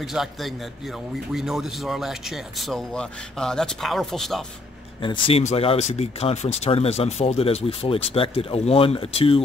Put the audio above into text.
Exact thing that, you know, we know this is our last chance. So that's powerful stuff. And it seems like obviously the conference tournament has unfolded as we fully expected. A 1, a 2,